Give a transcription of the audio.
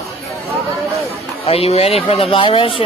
Are you ready for the virus?